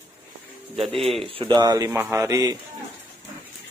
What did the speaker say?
Jadi sudah 5 hari.